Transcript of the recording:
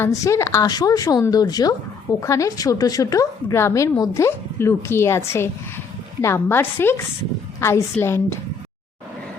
ফ্রান্সের আসল সৌন্দর্য ওখানের ছোট ছোট গ্রামের মধ্যে লুকিয়ে আছে। Number 6, Iceland.